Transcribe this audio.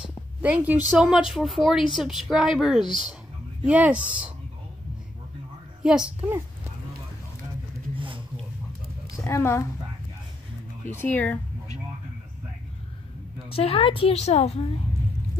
Thank you so much for 40 subscribers. Yes. Yes, come here. It's Emma. She's here. Say hi to yourself.